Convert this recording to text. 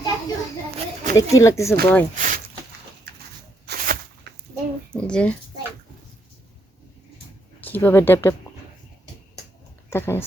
দেখতেই লাগতেছে ভয়। যে কিভাবে ড্যাব ড্যাব তাকায়।